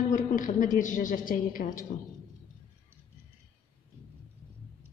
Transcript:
نوريكم الخدمة ديال الدجاجة حتى هي كي غتكون.